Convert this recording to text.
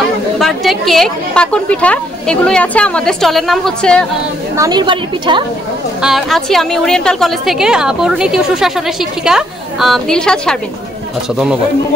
Birthday cake, পাকন পিঠা এগুলোই আছে। আমাদের স্টলের নাম হচ্ছে নানির বাড়ির পিঠা। আর আছি আমি ওরিয়েন্টাল কলেজ থেকে পৌরনীতি ও সুশাসনের শিক্ষিকা দিলশাদ শারমিন। আচ্ছা, ধন্যবাদ।